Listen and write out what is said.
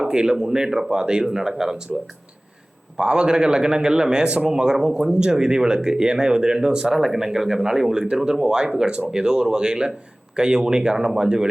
வாழ்க்கையில் முன்னேற்ற பாதையில் நடக்க ஆரம்பிச்சிருவார். பாவகிரக லக்னங்களில் மேசமும் மகரமும் கொஞ்சம் விதிவிலக்கு. ஏன்னா இது ரெண்டும் சர லக்னங்கள்ங்கிறதுனால இவங்களுக்கு திரும்ப திரும்ப வாய்ப்பு கிடைச்சிரும். ஏதோ ஒரு வகையில் கையை ஊனி கரணம் பாஞ்சு.